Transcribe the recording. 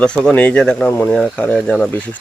দর্শকগণ, এই যে দেখলাম মনিয়ার খালের জানা বিশিষ্ট।